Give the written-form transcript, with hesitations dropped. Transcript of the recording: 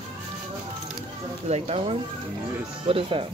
You like that one? Yes. What is that?